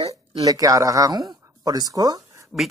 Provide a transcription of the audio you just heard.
लेके आ रहा हूं और इसको बीच।